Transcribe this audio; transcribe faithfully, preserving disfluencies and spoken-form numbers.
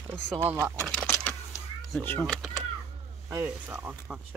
There's some on that one. Which one? Maybe it's that one, not sure.